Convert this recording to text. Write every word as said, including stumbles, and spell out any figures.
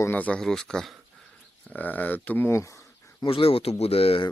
Повна загрузка. Е, Тому, можливо, то буде.